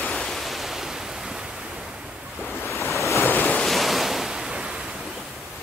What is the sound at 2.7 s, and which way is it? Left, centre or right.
Waves, left.